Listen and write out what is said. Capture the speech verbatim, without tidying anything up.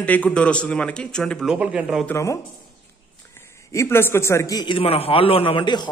Teakwood door వస్తుంది మనకి. చూడండి, ఇప్పుడు లోపలికి ఎంటర్ అవుతున్నాము. ఈ ప్లేస్కి వచ్చేసరికి ఇది మన హాల్లో ఉన్నామండి.